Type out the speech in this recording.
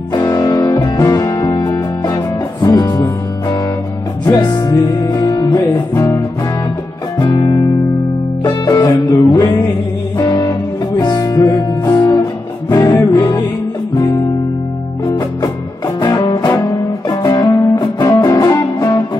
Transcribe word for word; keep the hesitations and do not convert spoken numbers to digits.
Footwear dressed in red, and the wind whispers Mary.